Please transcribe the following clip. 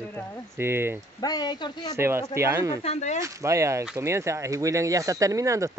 Sí. Vaya, hay tortillas. Sebastián. Vaya, comienza. Y William ya está terminando.